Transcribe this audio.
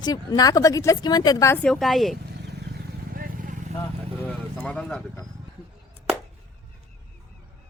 नाक बघितलंच की म्हणतात बास येऊ काय आहे. तर समाधान झालं का?